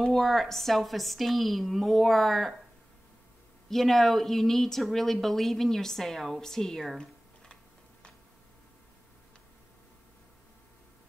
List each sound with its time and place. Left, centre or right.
0.0 s a woman's voice: centre
3.6 s a woman's voice: centre